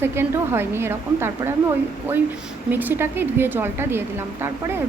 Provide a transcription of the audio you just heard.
সেকেন্ডও হয়নি এরকম। তারপরে আমি ওই ওই মিক্সিটাকেই ধুয়ে জলটা দিয়ে দিলাম। তারপরে।